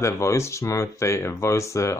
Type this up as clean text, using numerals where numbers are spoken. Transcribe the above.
Voice, czy mamy tutaj Voice.